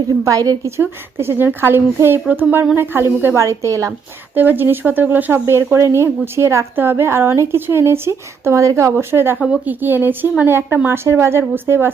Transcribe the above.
বাইরের কিছু, তো সেজন্য খালি মুখে এই প্রথমবার মনে হয় খালি মুখে বাড়িতে এলাম। তো এবার জিনিসপত্রগুলো সব বের করে নিয়ে গুছিয়ে রাখতে হবে। আর অনেক কিছু এনেছি, তোমাদেরকে অবশ্যই দেখাবো কি কি এনেছি। মানে একটা মাসের বাজার বুঝতেই পারছো।